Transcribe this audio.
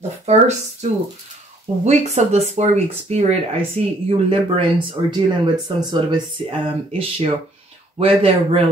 The first 2 weeks of this 4 weeks period, I see you Librans are dealing with some sort of a issue where they're